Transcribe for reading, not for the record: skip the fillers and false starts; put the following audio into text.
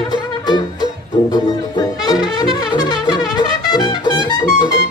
(no speech)